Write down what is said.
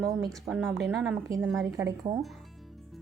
Mix பண்ணோம் அப்படின்னா நமக்கு இந்த மாதிரி கிடைக்கும்.